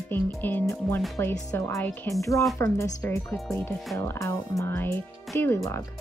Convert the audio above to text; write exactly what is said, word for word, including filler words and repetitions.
In one place so I can draw from this very quickly to fill out my daily log.